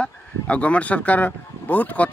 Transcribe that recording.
ଆଉ ଗଭର୍ଣ୍ଣମେଣ୍ଟ ସରକାର ବହୁତ।